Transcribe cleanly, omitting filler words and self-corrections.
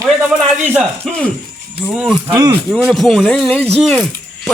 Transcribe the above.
હવે તમને આવી છે. જો, એમને ફોન લઈ જઈએ.